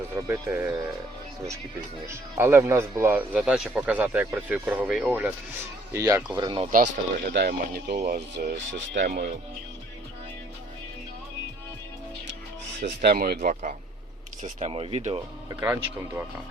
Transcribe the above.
Зробити трошки пізніше. Але в нас була задача показати, як працює круговий огляд і як в Renault Duster виглядає магнітола з системою 2К, системою відео, екранчиком 2К.